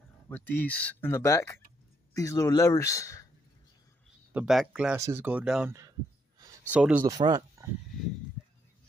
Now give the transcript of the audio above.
With these in the back, these little levers, the back glasses go down. So does the front.